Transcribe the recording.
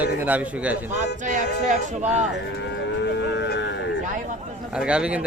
কিন্তু নাভি শুকিয়ে আসেন। বাচ্চা 100 100 বা। আর গাভি কিন্তু।